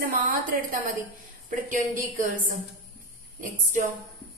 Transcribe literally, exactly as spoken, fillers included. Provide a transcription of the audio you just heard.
മാത്രം എടുത്താൽ മതി. ഇവിടെ ട്വന്റി കേൾസും. നെക്സ്റ്റോ?